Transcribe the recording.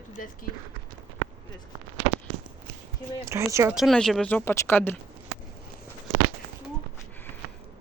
Tu deski. Deski. Trochę się odsunę, żeby złapać kadr. Tu.